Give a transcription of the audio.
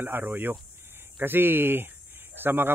Arroyo. Kasi sa mga